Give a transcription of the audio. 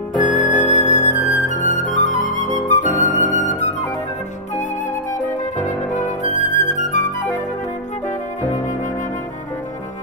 (no speech)